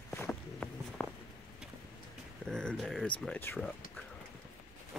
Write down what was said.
And there's my truck.